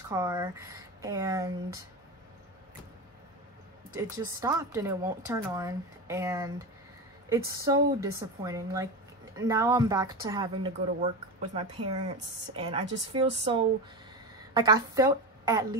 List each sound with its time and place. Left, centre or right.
0.1 s speech: centre
3.9 s speech: centre
12.5 s a woman's voice: centre